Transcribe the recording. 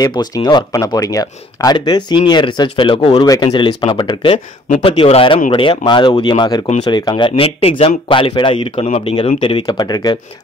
போஸ்டிங்கை work பண்ண போறீங்க. அடுத்து சீனியர் ரிசர்ச் ஃபெல்லோக்கு ஒரு வேகன்சி ரிலீஸ் பண்ணப்பட்டிருக்கு. 31,000 உங்களுடைய மாத ஊதியமாக இருக்கும்னு சொல்லியிருக்காங்க. நெட் எக்ஸாம் குவாலிஃபைடாக இருக்கணும் அப்படிங்கிறதும் தெரிவிக்கப்பட்டிருக்கு.